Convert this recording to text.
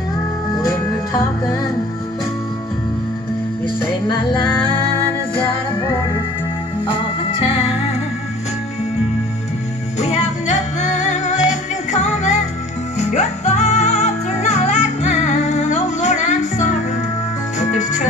When we're talking, you say my line is out of order all the time. We have nothing left in common. Your thoughts are not like mine. Oh Lord, I'm sorry, but there's trouble.